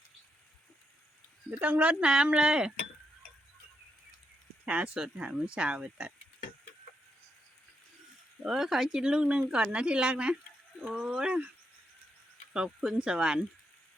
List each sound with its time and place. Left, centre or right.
1.6 s a woman's voice: right
4.6 s a woman's voice: centre
8.4 s a woman's voice: centre
12.5 s a woman's voice: centre